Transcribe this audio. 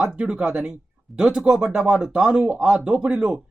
బాధ్యుడు కాదని, దోచుకోబడ్డవాడు తాను ఆ దోపిడీలో